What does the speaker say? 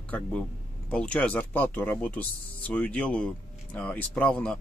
Как бы получаю зарплату, работу свою делаю исправно.